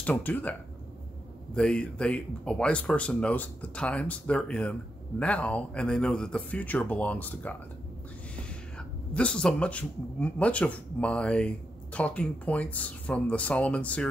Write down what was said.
Don't do that. A wise person knows the times they're in now, and they know that the future belongs to God. This is a much of my talking points from the Solomon series.